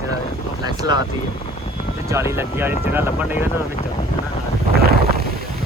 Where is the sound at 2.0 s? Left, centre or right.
Centre.